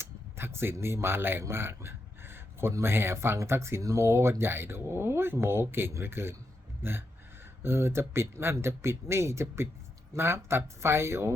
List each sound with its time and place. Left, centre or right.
0.0 s speech: right